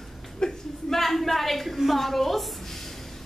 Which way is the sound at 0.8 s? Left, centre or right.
Centre.